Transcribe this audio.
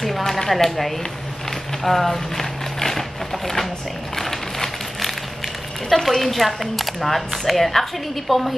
Yung mga nakalagay. Papakita ko na sa inyo. Ito po yung Japanese nuts. Ayan. Actually, hindi po ako